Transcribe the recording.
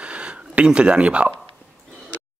Team से जानिए भाव।